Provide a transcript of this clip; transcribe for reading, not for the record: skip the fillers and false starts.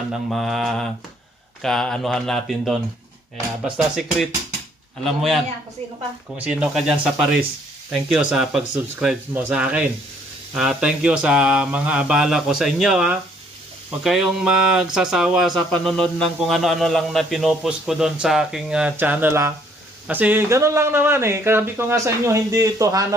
Ng mga kaanuhan natin doon. Kaya basta secret, alam mo yan. Kung sino ka. Kung sino ka dyan sa Paris. Thank you sa pag-subscribe mo sa akin. Thank you sa mga abala ko sa inyo ha. Huwag kayong magsasawa sa panonood ng kung ano-ano lang na pinopost ko doon sa aking channel ha. Kasi ganun lang naman eh. Sabi ko nga sa inyo, hindi ito hanap.